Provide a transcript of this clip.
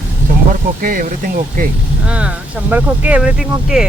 100 खोके, everything okay. हां, 100 खोके, एव्हरीथिंग ओके.